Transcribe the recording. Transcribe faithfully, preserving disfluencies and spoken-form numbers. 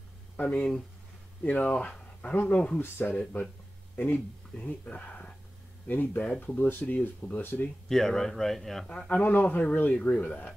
I mean, you know, I don't know who said it, but any any uh, any bad publicity is publicity. You know? Yeah, right, right, yeah. I, I don't know if I really agree with that.